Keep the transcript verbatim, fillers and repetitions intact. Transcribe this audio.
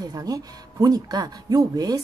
세상에 보니까 요 외.